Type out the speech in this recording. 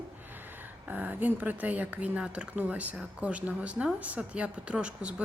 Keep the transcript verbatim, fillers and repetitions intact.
Він про те, як війна торкнулася кожного з нас. От я потрошку збираю.